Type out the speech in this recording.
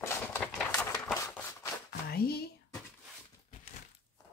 Ahí.